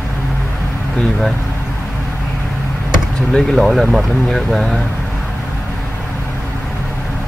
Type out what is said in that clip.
Kỳ vậy. Xử lý cái lỗi là mệt lắm nha các bạn.